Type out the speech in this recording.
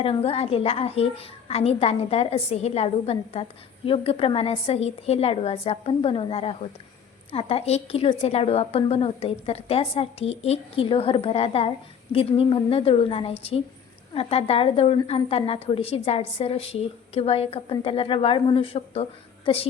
रंग आलेला आहे आणि दाणेदार असे हे लाडू बनतात. योग्य प्रमाणासहित हे लाडू आज आपण बनवणार आहोत. आता 1 किलोचे लाडू आपण बनवतोय, तर त्यासाठी 1 किलो हरभरा डाळ गिरणीमधनं दळून आणायची. आता डाळ दळून आणताना थोडीशी जाडसर अशी किंवा एक आपण त्याला रवाळ म्हणू शकतो तशी.